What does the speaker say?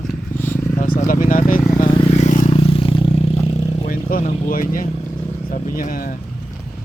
Tapos alamin natin ang kwento ng buhay niya. Sabi niya,